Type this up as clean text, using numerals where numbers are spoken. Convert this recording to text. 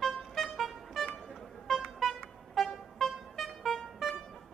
(no speech)